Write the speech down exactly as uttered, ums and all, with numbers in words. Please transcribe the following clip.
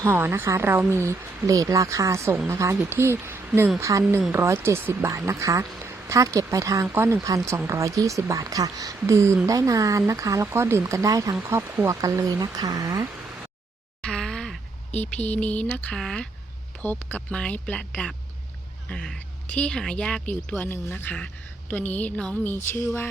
ห่อนะคะเรามีเรทราคาส่งนะคะอยู่ที่ หนึ่งพันหนึ่งร้อยเจ็ดสิบ บาทนะคะ ถ้าเก็บปลายทางก็ หนึ่งพันสองร้อยยี่สิบ บาทค่ะ ดื่มได้นานนะคะ แล้วก็ดื่มกันได้ทั้งครอบครัวกันเลยนะคะ ค่ะ อี พี นี้นะคะ พบกับไม้ประดับ ที่หายากอยู่ตัวหนึ่งนะคะ ตัวนี้น้องมีชื่อว่า